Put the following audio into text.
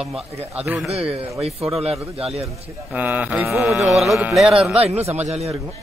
ஆமா, அது வந்து ஒய்ஃபோட விளையாடுறது ஜாலியா இருந்துச்சு. ஒய்ஃபும் கொஞ்சம் ஓரளவுக்கு பிளேயரா இருந்தா இன்னும் செம்ம ஜாலியா இருக்கும்.